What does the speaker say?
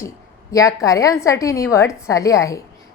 या कार्यांसाठी निवड झाली आहे.